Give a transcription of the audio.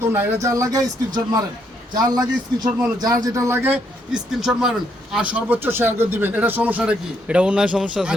না, এটা যার লাগে স্ক্রিনশট মারেন, যার লাগে স্ক্রিনশট মারবেন, যার যেটা লাগে স্ক্রিনশট মারবেন, আর সর্বোচ্চ শেয়ার করে দিবেন। এটা সমস্যাটা কি? এটা অন্যায় সমস্যা আছে।